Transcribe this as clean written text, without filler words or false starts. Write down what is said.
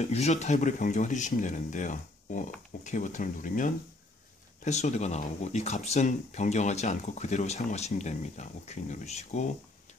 User type으로 변경을 해주시면 되는데요. OK 버튼을 누르면 패스워드가 나오고 이 값은 변경하지 않고 그대로 사용하시면 됩니다. OK 누르시고.